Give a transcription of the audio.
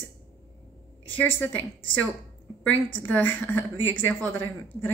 Here's the thing. So bring the example that I